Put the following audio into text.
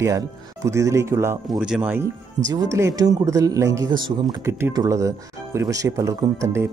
പുതിയതിലേക്കുള്ള ഊർജമായി. ജീവിതത്തിലെ ഏറ്റവും കൂടുതൽ ലൈംഗിക സുഖം കിട്ടിയിട്ടുള്ളത് ഒരുപക്ഷെ പലർക്കും തന്റെ